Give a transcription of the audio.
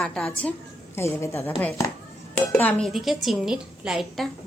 আটা আছে, হয়ে যাবে দাদা ভাইয়ের। তো আমি এদিকে চিমনির লাইটটা।